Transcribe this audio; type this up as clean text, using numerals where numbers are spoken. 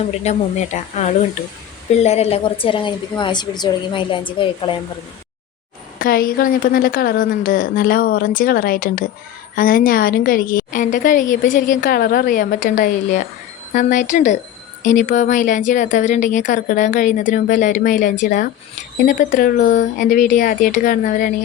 നമ്മുടെ അമ്മൂമ്മേട്ടാ ആളും ഉണ്ട്. പിള്ളേരെല്ലാം കുറച്ച് നേരം കഴിഞ്ഞപ്പോഴേക്കും വാശി പിടിച്ചു തുടങ്ങി, മൈലാഞ്ചി കഴുകിക്കളയാൻ പറഞ്ഞു. കഴുകി കളഞ്ഞപ്പോൾ നല്ല കളർ വന്നിട്ടുണ്ട്, നല്ല ഓറഞ്ച് കളറായിട്ടുണ്ട്. അങ്ങനെ ഞാനും കഴുകി. എന്റെ കഴുകിയപ്പോൾ ശരിക്കും കളർ അറിയാൻ പറ്റണ്ടായില്ല, നന്നായിട്ടുണ്ട്. ഇനിയിപ്പോൾ മൈലാഞ്ചി ഇടാത്തവരുണ്ടെങ്കിൽ കർക്കിടകം കഴിയുന്നതിന് മുമ്പ് എല്ലാവരും മൈലാഞ്ചി ഇടാം. ഇന്നിപ്പോൾ ഇത്രയേ ഉള്ളൂ. എന്റെ വീഡിയോ ആദ്യമായിട്ട് കാണുന്നവരാണെങ്കിൽ.